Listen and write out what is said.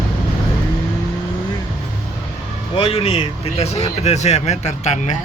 ว่าอยู่นี่เป็นตาแซ่บเป็นตาแซ่บไหมตันๆไหม